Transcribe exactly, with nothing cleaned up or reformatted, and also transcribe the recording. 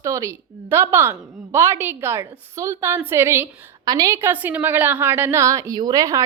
Story, Dabangg, body guard, Sultan ಸೇರಿ ಅನೇಕ ಸಿನಿಮಾಗಳ ಹಾಡನ್ನು ಇವರೇ ಹಾಡಿ.